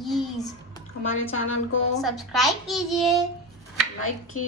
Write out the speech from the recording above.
Please हमारे channel को subscribe कीजिए, लाइक।